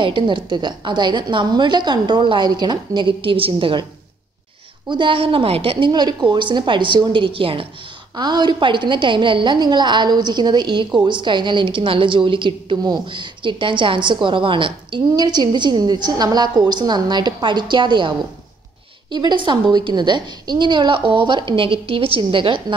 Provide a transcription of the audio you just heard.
ആയിട്ട് നിർത്തുക. അതായത് നമ്മളുടെ കൺട്രോളിലായിരിക്കണം നെഗറ്റീവ് ചിന്തകൾ. ഉദാഹരണമായിട്ട് നിങ്ങളൊരു കോഴ്സിന് പഠിച്ചുകൊണ്ടിരിക്കുകയാണ്. ആ ഒരു പഠിക്കുന്ന ടൈമിലെല്ലാം നിങ്ങൾ ആലോചിക്കുന്നത് ഈ കോഴ്സ് കഴിഞ്ഞാൽ എനിക്ക് നല്ല ജോലി കിട്ടുമോ, കിട്ടാൻ ചാൻസ് കുറവാണ്, ഇങ്ങനെ ചിന്തിച്ച് ചിന്തിച്ച് നമ്മൾ ആ കോഴ്സ് നന്നായിട്ട് പഠിക്കാതെയാവും. ഇവിടെ സംഭവിക്കുന്നത് ഇങ്ങനെയുള്ള ഓവർ നെഗറ്റീവ് ചിന്തകൾ.